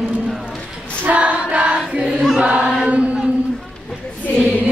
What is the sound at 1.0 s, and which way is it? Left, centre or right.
Choir, right.